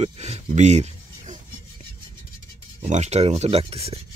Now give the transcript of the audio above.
বীর মাস্টারের মতো ডাকতেছে।